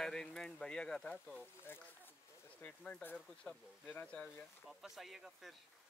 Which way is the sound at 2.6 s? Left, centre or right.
Centre.